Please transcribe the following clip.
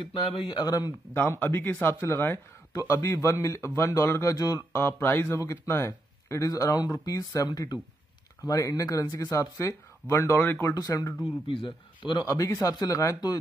कितना है भाई? अगर हम दाम अभी के हिसाब से लगाएं तो अभी $1 का जो प्राइस है वो कितना है? It is around ₹72। हमारे इंडियन करेंसी के हिसाब से $1 equal to 72 rupees है। तो अगर हम अभी के हिसाब से लगाएं तो।